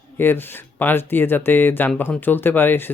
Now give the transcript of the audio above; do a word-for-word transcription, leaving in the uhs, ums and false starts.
এর পাশ দিয়ে যাতে যানবাহন চলতে পারে।